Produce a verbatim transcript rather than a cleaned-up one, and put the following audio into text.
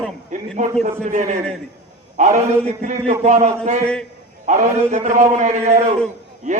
Input subsidy అనేది. ఆ రోజు తిత్లీ తుఫాన్ వస్తే ఆ రోజు చంద్రబాబు నాయుడు గారు.